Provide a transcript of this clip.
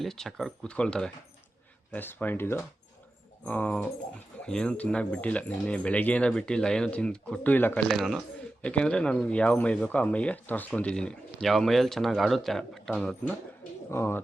ಚಕ್ಕರ್ ಕೂತ್ಕೊಳ್ತವೆ. Plus point ಇದು. ಏನೂ ತಿನ್ನೋಕೆ ಬಿಟ್ಟಿಲ್ಲ, ನಿನ್ನೆ ಬೆಳಗ್ಗೆಯಿಂದ ಬಿಟ್ಟಿಲ್ಲ, ಏನು ತಿಂದು ಕೊಟ್ಟೂ ಇಲ್ಲ ಕಡಲೆ ನಾನು. ಏಕೆಂದರೆ ನನಗೆ ಯಾವ ಮೈ ಬೇಕೋ ಆ ಮೈಗೆ ತೋರಿಸ್ಕೊತಿದ್ದೀನಿ. ಯಾವ ಮೈಯಲ್ಲಿ ಚೆನ್ನಾಗಿ ಆಡುತ್ತೆ ಪಟ್ಟ ಅನ್ನೋದನ್ನ.